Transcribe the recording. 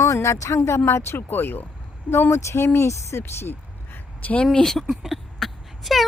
나 장단 맞출 거요. 너무 재미있읍시. 재미.